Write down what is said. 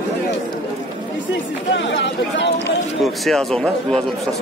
Хуб, 3000 на? 2200.